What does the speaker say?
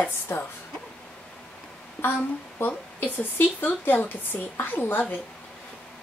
That stuff? Well, it's a seafood delicacy. I love it.